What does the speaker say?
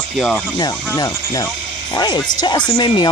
Y'all. No, no, no. Hey, it's Tess. It made me.